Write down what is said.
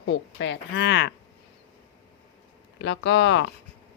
685 แล้วก็